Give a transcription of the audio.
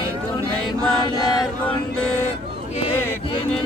துணை மலர் கொண்டு.